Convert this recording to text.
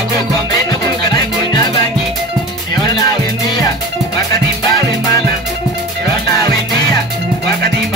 Kukombe nũkũka na kũnywa bangi. Nĩona wĩ ndia, wakatimba wĩ mana. Nĩona wĩ ndia, wakatimba.